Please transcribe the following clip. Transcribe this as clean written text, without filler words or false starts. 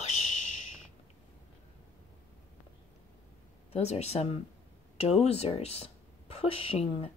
Push. Those are some dozers pushing.